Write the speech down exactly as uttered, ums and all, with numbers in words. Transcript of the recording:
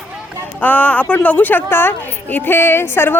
अ, आपण बघू शकता इथे सर्व.